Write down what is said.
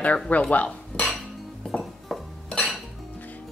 Real well.